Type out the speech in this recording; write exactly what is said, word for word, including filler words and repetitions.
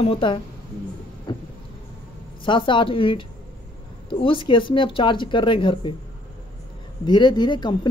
होता है सात से आठ यूनिट। तो उस केस में आप चार्ज कर रहे हैं घर पे, धीरे धीरे कंपनी।